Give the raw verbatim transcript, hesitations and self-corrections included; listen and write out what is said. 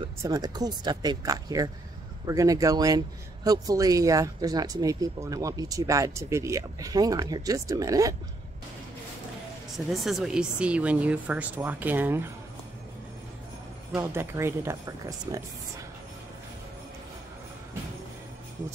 Some of the cool stuff they've got here. We're gonna go in. Hopefully, uh, there's not too many people and it won't be too bad to video. But hang on here just a minute. So this is what you see when you first walk in. We're all decorated up for Christmas. We'll